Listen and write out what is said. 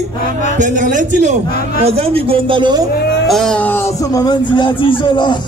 Pendere le ti lo. Mo za mbi gonda lo. Ah, so mama Ndia ti so laa.